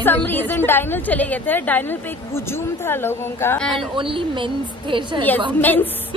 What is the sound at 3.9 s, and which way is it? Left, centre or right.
Speech, centre.